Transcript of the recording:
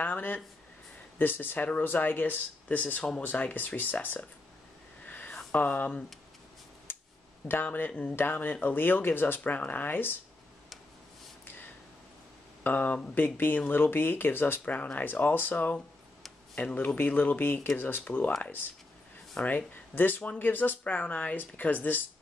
Dominant, this is heterozygous, this is homozygous recessive. Dominant and dominant allele gives us brown eyes. Big B and little b gives us brown eyes also, and little b, little b gives us blue eyes. All right, this one gives us brown eyes because this